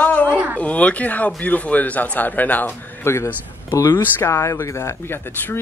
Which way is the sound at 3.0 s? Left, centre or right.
Left.